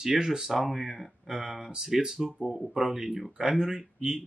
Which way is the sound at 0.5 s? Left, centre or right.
Centre.